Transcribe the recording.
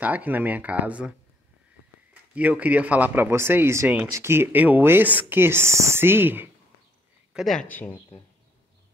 Tá aqui na minha casa. E eu queria falar pra vocês, gente, que eu esqueci. Cadê a tinta?